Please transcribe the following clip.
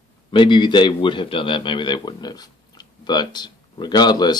Maybe they would have done that, maybe they wouldn't have. But regardless,